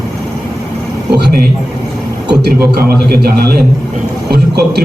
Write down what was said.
ওখানে কর্তৃপক্ষ আমাদেরকে জানালেন, অবশ্য।